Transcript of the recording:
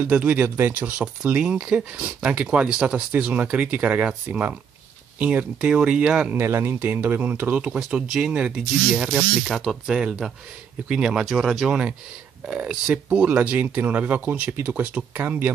Zelda 2 The Adventures of Link. Anche qua gli è stata stesa una critica, ragazzi, ma in teoria nella Nintendo avevano introdotto questo genere di GDR applicato a Zelda e quindi a maggior ragione, seppur la gente non aveva concepito questo cambiamento.